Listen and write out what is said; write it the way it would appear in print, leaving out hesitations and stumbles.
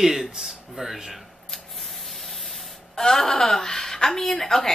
Kids version. I mean, okay.